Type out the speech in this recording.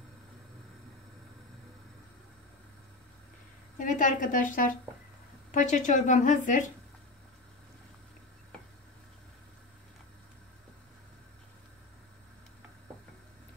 Evet arkadaşlar, paça çorbam hazır.